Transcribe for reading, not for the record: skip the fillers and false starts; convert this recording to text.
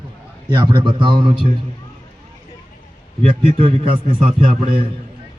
એ આપણે બતાવવાનું છે. વ્યક્તિત્વ વિકાસની સાથે આપણે.